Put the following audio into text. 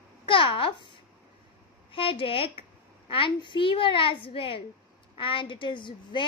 Cough, headache and fever as well. And it is